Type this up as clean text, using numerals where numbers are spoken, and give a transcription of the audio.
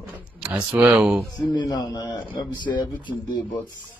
I swear o. See me now, na no be say everything dey, but.